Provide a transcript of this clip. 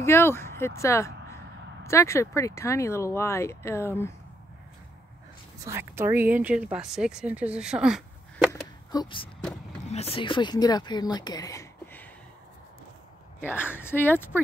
You go. It's actually a pretty tiny little light. It's like 3 inches by 6 inches or something. Oops. Let's see if we can get up here and look at it. Yeah, see, that's pretty.